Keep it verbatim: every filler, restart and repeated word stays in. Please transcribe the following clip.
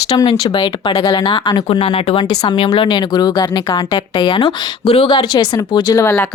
కష్టం నుంచి బయటపడగలనా అనుకున్నాను. అటువంటి సమయంలో నేను గురువు గారిని కాంటాక్ట్ అయ్యాను. గురువుగారు చేసిన పూజల వల్ల.